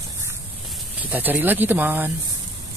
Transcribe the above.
Kita cari lagi teman.